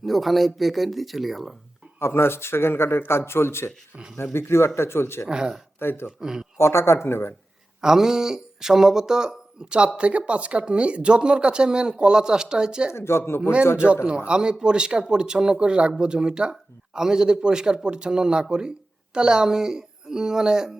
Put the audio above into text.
দিয়ে ওখানে পে করে দিয়ে চলে গেল। আপনার সেকেন্ড কার্ডের কাজ চলছে, হ্যাঁ, বিক্রি বাট্টা চলছে? হ্যাঁ। তাই তো? কটা কাঠ নেবেন? আমি সম্ভবত 4 থেকে 5 কাঠ নিই। যত্নর কাছে মেন কলা চাষটা হচ্ছে যত্ন, পরিচর্যাটা। মেন যত্ন। আমি পরিষ্কার পরিচ্ছন্ন করে রাখবো জমিটা। আমি যদি পরিষ্কার পরিচ্ছন্ন না করি তাহলে আমি মানে।